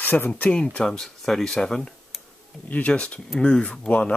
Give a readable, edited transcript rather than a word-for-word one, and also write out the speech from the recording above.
17 times 37, you just move one